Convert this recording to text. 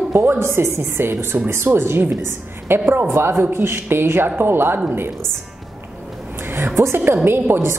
Pode ser sincero sobre suas dívidas, é provável que esteja atolado nelas. Você também pode